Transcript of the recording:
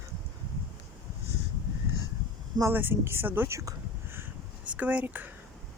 Малесенький садочок, скверик.